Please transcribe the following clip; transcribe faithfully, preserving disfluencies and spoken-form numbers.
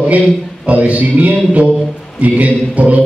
Aquel padecimiento y que por lo